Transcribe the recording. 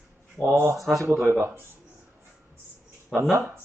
45 더해봐. 맞나?